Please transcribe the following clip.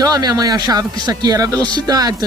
Então a minha mãe achava que isso aqui era velocidade, tá